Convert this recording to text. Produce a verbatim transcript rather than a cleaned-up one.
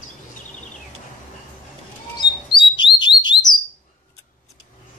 (no speech)